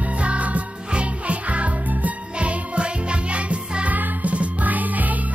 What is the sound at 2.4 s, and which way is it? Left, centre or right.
Music, right.